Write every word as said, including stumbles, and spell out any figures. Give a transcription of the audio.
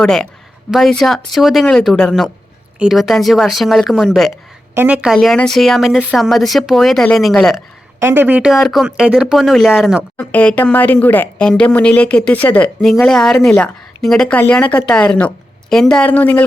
വൈജ ചോദ്യങ്ങൾ തുടർന്നു. ഇരുപത്തഞ്ച് വർഷങ്ങൾക്ക് മുൻപ് എന്നെ കല്യാണം ചെയ്യാമെന്ന് സമ്മതിച്ച് പോയതല്ലേ നിങ്ങൾ? എന്റെ വീട്ടുകാർക്കും എതിർപ്പൊന്നുമില്ലായിരുന്നു. ഏട്ടന്മാരും കൂടെ എന്റെ മുന്നിലേക്ക് എത്തിച്ചത് നിങ്ങളെ ആയിരുന്നില്ല, നിങ്ങളുടെ കല്യാണ കത്തായിരുന്നു. എന്തായിരുന്നു നിങ്ങൾ?